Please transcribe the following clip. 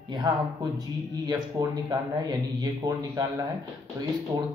यहाँ हमको GEF कोण निकालना है, यानी ये कोण निकालना है। तो इस कोण।